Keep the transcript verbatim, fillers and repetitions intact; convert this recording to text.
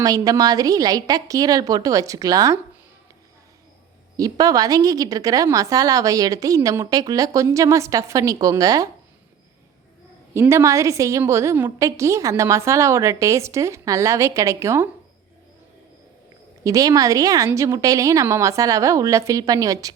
நம்ம இந்த மாதிரி லைட்டாக கீறல் போட்டு வச்சுக்கலாம். இப்போ வதங்கிக்கிட்டு இருக்கிற மசாலாவை எடுத்து இந்த முட்டைக்குள்ளே கொஞ்சமாக ஸ்டஃப் பண்ணிக்கோங்க. இந்த மாதிரி செய்யும்போது முட்டைக்கு அந்த மசாலாவோட டேஸ்ட்டு நல்லாவே கிடைக்கும். இதே மாதிரியே அஞ்சு முட்டையிலையும் நம்ம மசாலாவை உள்ளே ஃபில் பண்ணி வச்சு.